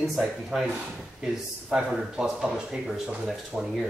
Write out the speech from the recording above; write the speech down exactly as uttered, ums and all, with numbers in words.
Insight behind his five hundred plus published papers over the next twenty years.